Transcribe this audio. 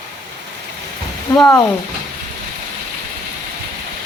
Wow.